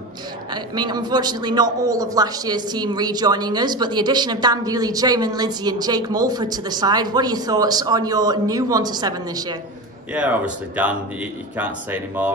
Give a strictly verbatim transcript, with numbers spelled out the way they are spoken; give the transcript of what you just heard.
I mean, unfortunately, not all of last year's team rejoining us, but the addition of Dan Bewley, Jamin Lidsey and Jake Mulford to the side. What are your thoughts on your new one to seven this year? Yeah, obviously Dan, you, you can't say any more.